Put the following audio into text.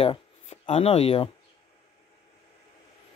I know you.